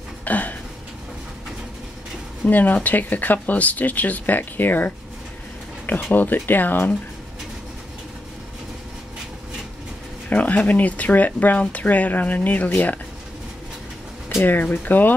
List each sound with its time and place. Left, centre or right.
0.2 s a sound: left
2.4 s speech: left
10.3 s speech: left
14.4 s speech: left